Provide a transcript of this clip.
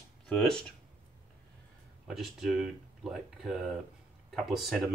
First, I just do like a couple of centimeters.